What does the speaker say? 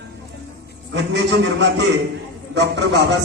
घटनेचे निर्माते डॉक्टर बाबा.